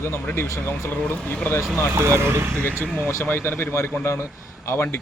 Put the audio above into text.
നമ്മുടെ ഡിവിഷൻ കൗൺസിലറോടും ഈ പ്രദേശം നാട്ടുകാരോടും തികച്ചും മോശമായി തന്നെ പെരുമാറിക്കൊണ്ടാണ് ആ വണ്ടി.